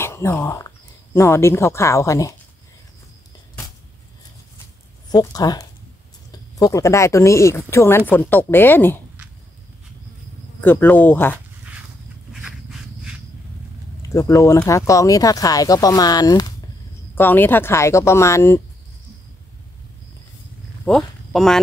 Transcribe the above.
หน่อดินขาวๆ ค่ะนี่ ฟลุกค่ะ ฟลุกแล้วก็ได้ตัวนี้อีก ช่วงนั้นฝนตกเด้นี่ เกือบโลค่ะ เกือบโลนะคะ กองนี้ถ้าขายก็ประมาณ โอ้ ประมาณ